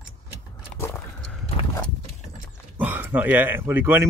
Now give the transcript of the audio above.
Not yet. Will he go any